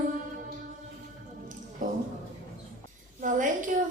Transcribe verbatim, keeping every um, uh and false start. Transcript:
Маленькі.